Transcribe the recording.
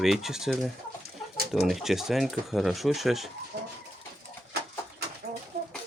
Вичистили. То у них чистенько, хорошо щось.